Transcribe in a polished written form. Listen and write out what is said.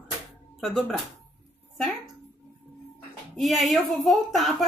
Pra dobrar, certo? E aí, eu vou voltar.